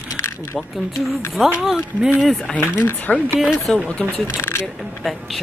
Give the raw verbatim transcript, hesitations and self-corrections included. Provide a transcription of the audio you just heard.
Welcome to Vlogmas. I am in Target, so welcome to Target Adventure.